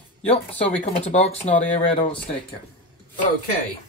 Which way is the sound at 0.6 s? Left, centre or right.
Left.